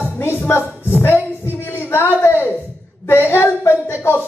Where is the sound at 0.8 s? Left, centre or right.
Left.